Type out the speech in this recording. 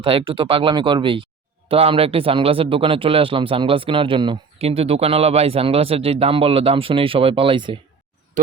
একটু তো পাগলামি করবেই। তো আমরা একটি সানগ্লাসের দোকানে চলে আসলাম সানগ্লাস কেনার জন্য, কিন্তু দোকানওয়ালা ভাই সানগ্লাসের যেই দাম বললো, দাম শুনেই সবাই পালাইছে। তো।